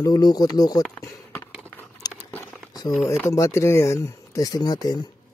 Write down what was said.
Lulukot-lukot. So, itong battery na yan, testing natin.